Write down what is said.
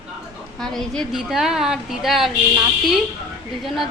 আর এই যে দিদা আর দিদার নাতি দুজনা।